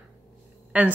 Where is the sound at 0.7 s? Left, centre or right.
Right.